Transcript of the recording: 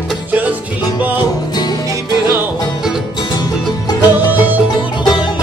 Just keep on keeping on. Lord,